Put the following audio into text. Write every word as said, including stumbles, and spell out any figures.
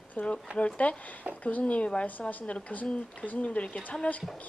그러, 그럴 때 교수님이 말씀하신 대로 교수, 교수님들 이렇게 참여시키.